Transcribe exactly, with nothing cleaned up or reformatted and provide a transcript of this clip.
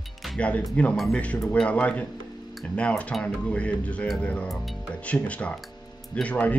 Got it, you know, my mixture the way I like it. And now it's time to go ahead and just add that, uh, that chicken stock. This right here.